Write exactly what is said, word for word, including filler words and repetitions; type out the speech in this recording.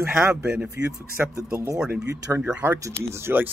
Have been, if you've accepted the Lord and you turned your heart to Jesus, you're like